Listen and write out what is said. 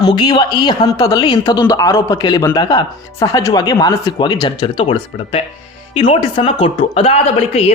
ಮುಗಿಯುವ ಈ ಹಂತದಲ್ಲಿ ಇಂಥದ್ದೊಂದು ಆರೋಪ ಕೇಳಿ ಬಂದಾಗ ಸಹಜವಾಗಿ ಮಾನಸಿಕವಾಗಿ ಜರ್ಜರಿತಗೊಳಿಸ್ಬಿಡುತ್ತೆ. ಈ ನೋಟಿಸ್ ಅನ್ನ ಕೊಟ್ಟರು. ಅದಾದ ಬಳಿಕ.